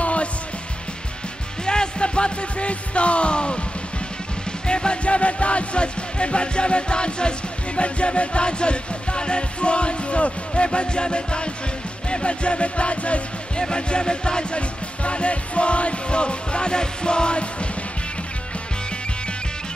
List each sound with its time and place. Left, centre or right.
0.0 s music: left
1.7 s music: left
13.6 s music: left
15.0 s music: left